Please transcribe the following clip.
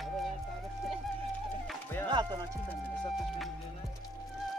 भैया, ऐसा कुछ नहीं लेना है।